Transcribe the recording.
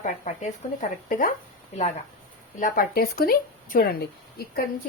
పట్టేసుకుని కరెక్ట్గా ఇలాగా ఇలా పట్టేసుకుని చూడండి, ఇక్కడ నుంచి.